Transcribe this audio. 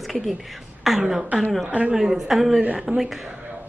Kicking. I don't know, I don't know, I don't know this, I don't know that. I'm like,